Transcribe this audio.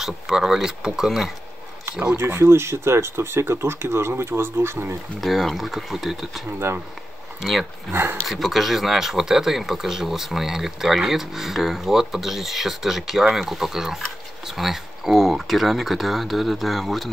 Чтобы порвались пуканы. Аудиофилы считают, что все катушки должны быть воздушными. Да, вот как вот этот. Да. Нет, ты покажи, знаешь, вот это им покажи, вот смотри, электролит. Да. Вот, подождите, сейчас даже керамику покажу. Смотри. О, керамика, да, вот она.